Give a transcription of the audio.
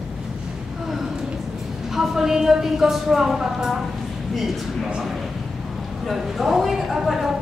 Hopefully nothing goes wrong, Papa. Me too, Mama. Not knowing about the